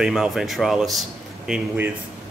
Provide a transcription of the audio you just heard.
Female ventralis in with